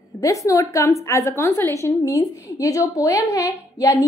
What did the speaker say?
This note comes as a consolation means ये जो poem है या।